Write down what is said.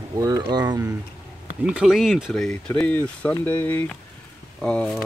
We're in Killeen today. Today is Sunday.